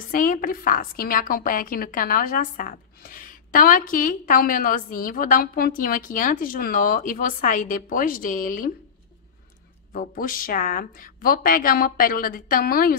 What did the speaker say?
Sempre faço, quem me acompanha aqui no canal já sabe. Então, aqui tá o meu nozinho, vou dar um pontinho aqui antes do nó e vou sair depois dele. Vou puxar, vou pegar uma pérola de tamanho